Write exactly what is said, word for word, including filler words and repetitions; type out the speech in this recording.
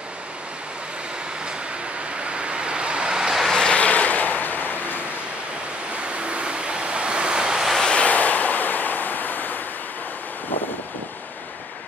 (no speech)